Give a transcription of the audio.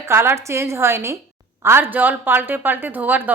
Colour change হয়নি, আর জল পাল্টে পাল্টে ধোয়ার।